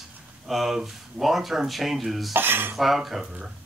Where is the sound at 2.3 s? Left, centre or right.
Right.